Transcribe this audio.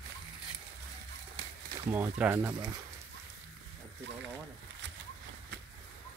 ថ្មច្រើនណាស់បាទ។